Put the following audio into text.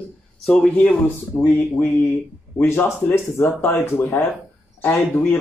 So we just list the tides we have, and we